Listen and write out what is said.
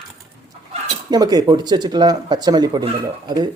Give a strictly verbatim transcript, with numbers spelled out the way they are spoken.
നമുക്ക് പൊടിച്ച് വെച്ചിട്ടുള്ള പച്ചമല്ലിപ്പൊടി ഉണ്ടല്ലോ, അത്.